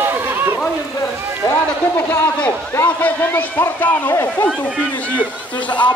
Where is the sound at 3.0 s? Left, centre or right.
Left.